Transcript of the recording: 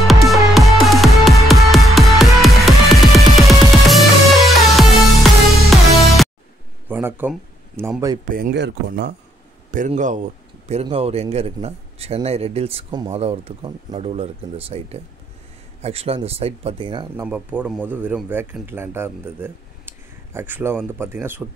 வணக்கம். நம்ம இப்போ எங்கே இருக்கோம்னா பெருங்காவூர். பெருங்காவூர் எங்கே இருக்குன்னா சென்னை ரெட் ஹில்ஸுக்கும் மாதவரத்துக்கும் நடுவில் இருக்குது இந்த சைட்டு. ஆக்சுவலாக இந்த சைட் பார்த்திங்கன்னா நம்ம போடும்போது வெறும் வேக்கண்ட் லேண்டாக இருந்தது. ஆக்சுவலாக வந்து பார்த்திங்கன்னா சுற்றி